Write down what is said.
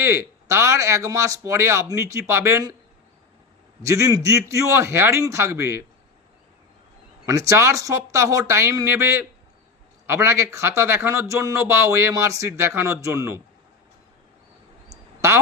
তার এক মাস পরে আপনি কি পাবেন? যেদিন দ্বিতীয় হেয়ারিং থাকবে, মানে 4 সপ্তাহ টাইম নেবে আপনাকে খাতা দেখানোর জন্য বা ওএমআর সিট দেখানোর জন্য।